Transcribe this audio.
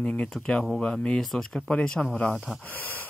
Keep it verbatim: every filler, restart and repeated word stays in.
देंगे तो क्या होगा, मैं ये सोचकर परेशान हो रहा था।